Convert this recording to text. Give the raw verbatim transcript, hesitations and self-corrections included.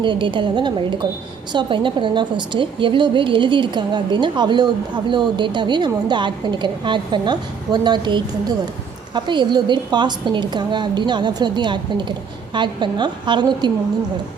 டேட்டாவில் தான் நம்ம எடுக்கணும். ஸோ அப்போ என்ன பண்ணணும்னா, ஃபஸ்ட்டு எவ்வளோ பேர் எழுதியிருக்காங்க அப்படின்னு அவ்வளோ அவ்வளோ டேட்டாவையும் நம்ம வந்து ஆட் பண்ணிக்கணும். ஆட் பண்ணால் one not eight வந்து வரும். அப்போ எவ்வளோ பேர் பாஸ் பண்ணியிருக்காங்க அப்படின்னு அதை ஃபுல்லாத்தையும் ஆட் பண்ணிக்கணும். ஆட் பண்ணால் அறநூற்றி மூணுன்னு வரும்.